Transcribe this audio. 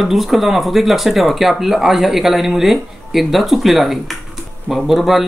दुरुस्त करत जाऊ, फक्त एक लक्षात ठेवा की आपल्याला आज ह्या एका लाईनीमध्ये एकदा चुकलेलं आहे. बरोबर.